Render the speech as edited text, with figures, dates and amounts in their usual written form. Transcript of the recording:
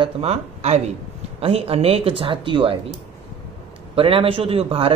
ભારતમાં આવી. અહીં અનેક જાતિઓ આવી. પરિણામે શું થયું? ભારત